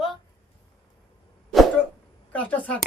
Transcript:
কাজটা।